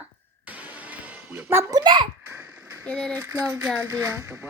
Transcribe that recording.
Lan bu ne? Yine reklam geldi ya.